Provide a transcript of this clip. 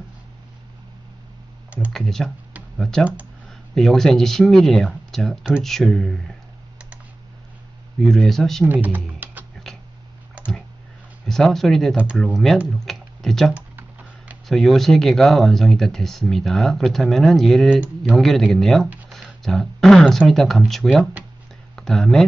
이렇게 되죠. 맞죠? 여기서 이제 10mm래요. 자, 돌출 위로 해서 10mm 이렇게. 네. 그래서 solid 다 불러보면 이렇게 됐죠? 그래서 요 세 개가 완성이 다 됐습니다. 그렇다면은 얘를 연결이 되겠네요. 자, 선 일단 감추고요. 그 다음에.